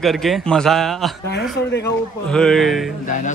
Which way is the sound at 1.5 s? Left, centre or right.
Left.